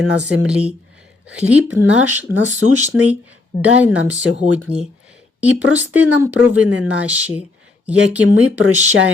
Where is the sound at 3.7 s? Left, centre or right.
Centre.